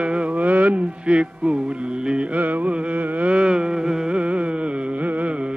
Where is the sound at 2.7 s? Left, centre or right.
Right.